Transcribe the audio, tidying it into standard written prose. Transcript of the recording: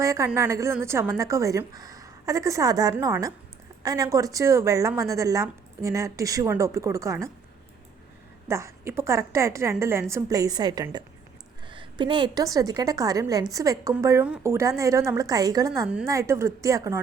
കണ്ണാണെങ്കിൽ ഒന്ന് ചുമന്നൊക്കെ വരും, അതൊക്കെ സാധാരണമാണ്. അത് ഞാൻ കുറച്ച് വെള്ളം വന്നതെല്ലാം ഇങ്ങനെ ടിഷ്യൂ കൊണ്ട് ഒപ്പിക്കൊടുക്കുകയാണ്. ദാ ഇപ്പോൾ കറക്റ്റായിട്ട് രണ്ട് ലെൻസും പ്ലേസ് ആയിട്ടുണ്ട്. പിന്നെ ഏറ്റവും ശ്രദ്ധിക്കേണ്ട കാര്യം, ലെൻസ് വെക്കുമ്പോഴും ഊരാൻ നേരവും നമ്മൾ കൈകൾ നന്നായിട്ട് വൃത്തിയാക്കണം.